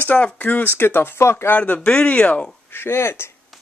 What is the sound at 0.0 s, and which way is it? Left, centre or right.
Speech, left.